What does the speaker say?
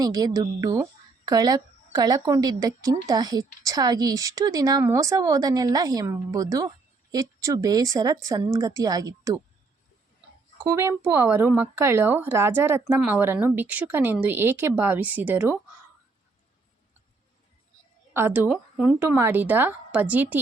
ದುಡ್ಡು ಕಳಕೊಂಡಿದ್ದಕ್ಕಿಂತ ಹೆಚ್ಚಾಗಿ ಇಷ್ಟು ದಿನ ಮೋಸ ಹೋದೆನಲ್ಲ ಎಂಬುದು ಹೆಚ್ಚು ಬೇಸರದ ಸಂಗತಿಯಾಗಿತ್ತು. ಕುವೆಂಪು ಅವರ ಮಕ್ಕಳು ರಾಜರತ್ನಂ ಅವರನ್ನು ಭಿಕ್ಷುಕನೆಂದು ಏಕೆ ಭಾವಿಸಿದರು? ಅದು ಉಂಟುಮಾಡಿದ ಫಜೀತಿ.